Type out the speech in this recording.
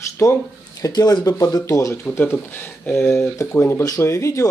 Что хотелось бы подытожить вот это такое небольшое видео.